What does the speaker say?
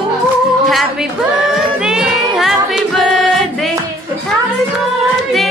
Happy birthday, happy birthday, happy birthday.